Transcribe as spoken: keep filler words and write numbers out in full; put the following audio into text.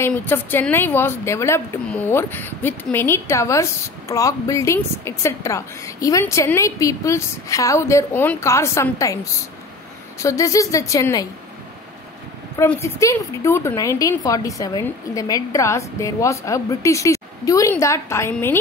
Of Chennai was developed more with many towers, clock buildings, et cetera. Even Chennai peoples have their own cars sometimes. So this is the Chennai. From sixteen fifty-two to nineteen forty-seven, in the Madras there was a British. During that time, many